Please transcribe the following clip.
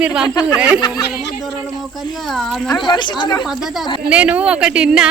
మీరు పంపుదురే. దొంగలమో దొరలమో కానీ ఆమె పద్ధతి అది. నేను ఒకటి విన్నా.